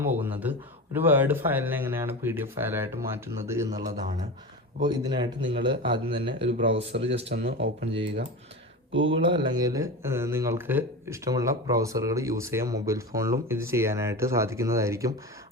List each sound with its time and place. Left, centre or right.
0.0 s speech: centre
4.9 s speech: centre
6.6 s speech: right
9.2 s speech: centre